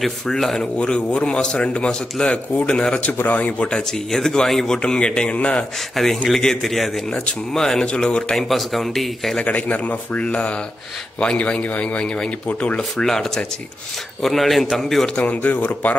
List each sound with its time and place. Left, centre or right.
0.0 s a man's voice: centre
0.7 s a man's voice: left
3.1 s a man's voice: left
4.1 s a man's voice: centre
5.9 s a man's voice: centre
8.5 s a man's voice: centre
9.4 s a man's voice: left
12.9 s a man's voice: centre
15.4 s speech: left